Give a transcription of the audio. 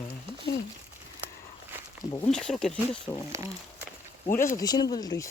먹음직스럽게도 생겼어. 아, 우려서 드시는 분들도 있어.